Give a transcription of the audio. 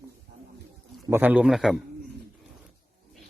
บ่ทันรวมนะครับ